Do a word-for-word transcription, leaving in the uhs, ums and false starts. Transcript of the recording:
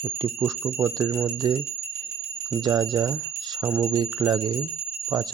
একটি পুষ্পপত্রের মধ্যে যা যা সামগ্রিক লাগে। পাঁচ।